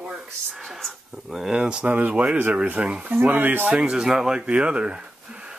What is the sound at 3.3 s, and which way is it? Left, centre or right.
Speech, right.